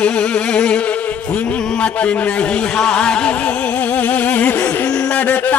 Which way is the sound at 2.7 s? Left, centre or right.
Centre.